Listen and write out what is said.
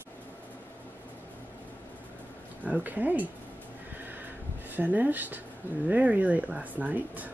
Okay, finished very late last night.